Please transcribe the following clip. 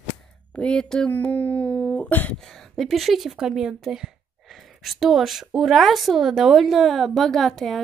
Поэтому напишите в комменты. Что ж, у Рассела довольно богатый.